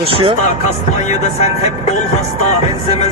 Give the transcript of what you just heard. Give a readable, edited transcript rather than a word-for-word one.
Çalışıyor. Hasta Kasmanya'da sen hep ol hasta. Benzemez.